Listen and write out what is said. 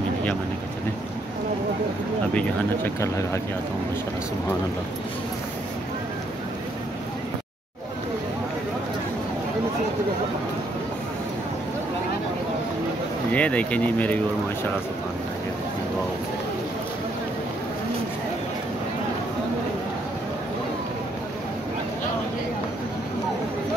मिल गया। मैंने कहा चलें अभी जो है ना चक्कर लगा के आता हूँ। माशाअल्लाह सुभान अल्लाह। ये देखें जी मेरे और माशाअल्लाह सुभान अल्लाह, ये देखें वाह।